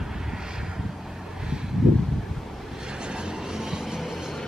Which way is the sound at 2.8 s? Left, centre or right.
Centre.